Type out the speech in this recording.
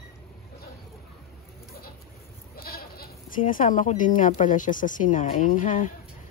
Sinasama ko din nga pala siya sa sinaing, ha.